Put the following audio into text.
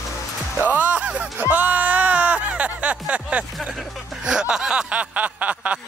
Ah! Ah!